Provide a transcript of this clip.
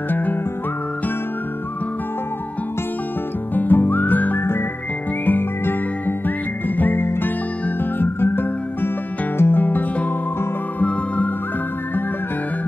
(no speech)